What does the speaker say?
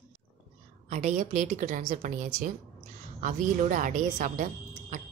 அடையை பிளேட்டுக்கு ட்ரான்ஸ்ஃபர் பண்ணியாச்சு. அவியலோட அடையை சாப்பிட.